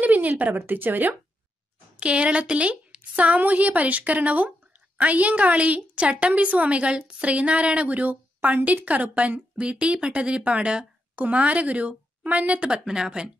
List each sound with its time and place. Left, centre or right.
0.0 s a sound: right
0.6 s speech: right
2.0 s speech: right
3.0 s speech: right; by 13.3 s centre